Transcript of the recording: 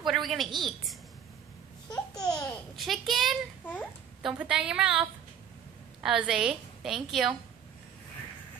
What are we gonna eat? Chicken. Chicken? Huh? Don't put that in your mouth. Elze, thank you.